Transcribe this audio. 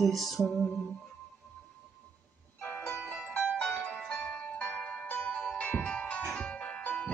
Des songes.